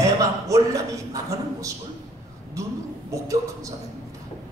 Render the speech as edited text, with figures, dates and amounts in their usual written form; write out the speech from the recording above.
대망 월남이 망하는 모습을 눈으로 목격한 사람입니다.